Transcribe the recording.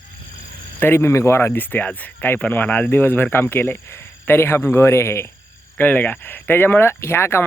तरी बी मी गोरा दिसते आज. काही पण म्हणा, आज दिवसभर काम केलंय तरी हम गोरे हे, कळलं का? त्याच्यामुळं ह्या कामा.